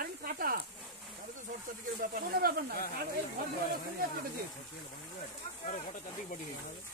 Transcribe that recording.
কাটা কোনো ব্যাপার না, ঘর সঙ্গে কেটে দিয়েছে।